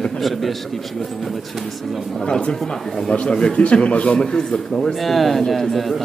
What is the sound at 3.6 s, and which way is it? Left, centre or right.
Speech, left.